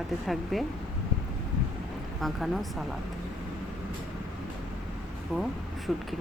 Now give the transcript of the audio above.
সাথে থাকবে মাখানো সালাদ ও শুটকির।